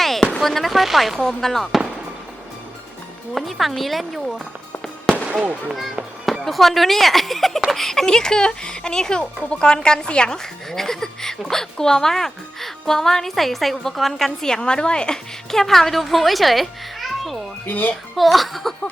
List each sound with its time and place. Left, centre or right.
0.0 s a sound: centre
0.4 s a woman's voice: centre
3.3 s a woman's voice: centre
6.4 s a woman's voice: centre
17.7 s a child's voice: left
18.2 s a woman's voice: centre